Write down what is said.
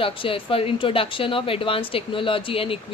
For introduction of advanced technology and equipment.